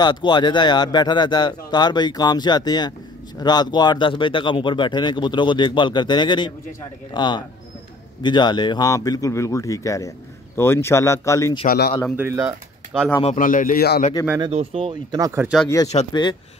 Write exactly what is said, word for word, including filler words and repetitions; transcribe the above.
रात को आ जाता है यार, बैठा रहता है। तार भाई काम से आते हैं रात को आठ दस बजे तक, हम ऊपर बैठे रहे, कबूतरों को देखभाल करते रहे कि नहीं? हाँ, गिजा ले। हाँ, बिल्कुल बिल्कुल ठीक कह रहे हैं। तो इंशाल्लाह कल, इंशाल्लाह अल्हम्दुलिल्लाह कल हम अपना ले ले। हालांकि मैंने दोस्तों इतना खर्चा किया छत पे।